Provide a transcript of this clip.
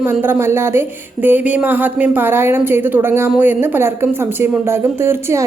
മന്ത്രമല്ലാതെ ദേവീ മാഹാത്മ്യം പാരായണം ചെയ്തു തുടങ്ങാമോ എന്ന് പലർക്കും സംശയമുണ്ടാകും. തീർച്ചയായും.